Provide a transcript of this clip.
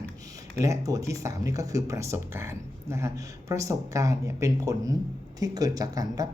และตัวที่3นี่ก็คือประสบการณ์นะฮะประสบการณ์เนี่ยเป็นผลที่เกิดจากการรับ